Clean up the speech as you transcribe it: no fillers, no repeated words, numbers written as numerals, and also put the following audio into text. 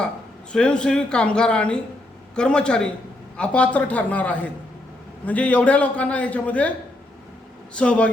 स्वयंसेवी कामगार आणि कर्मचारी अपात्र ठरणार आहेत. म्हणजे एवढ्या लोकांना याच्यामध्ये सहभागी.